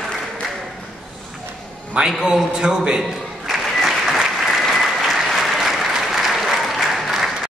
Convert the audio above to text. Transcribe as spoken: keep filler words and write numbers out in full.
Michael Tobin.